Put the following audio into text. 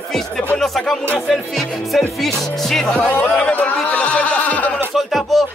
Fish, después nos sacamos una selfie, selfish shit. Otra vez volviste, lo suelto así como lo soltás vos.